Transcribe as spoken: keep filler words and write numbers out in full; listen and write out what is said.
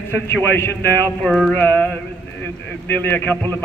Situation now for uh, nearly a couple of